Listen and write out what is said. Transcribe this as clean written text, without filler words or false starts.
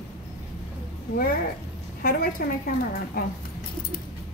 Where? How do I turn my camera around? Oh.